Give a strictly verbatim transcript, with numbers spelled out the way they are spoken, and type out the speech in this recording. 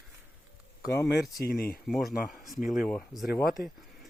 Комерційний, можна сміливо зривати.